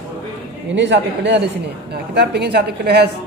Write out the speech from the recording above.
Ini 1 kHz di sini. Nah, kita pingin 1 kHz.